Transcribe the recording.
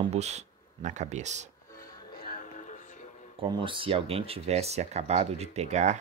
Ambos na cabeça. Como se alguém tivesse acabado de pegar.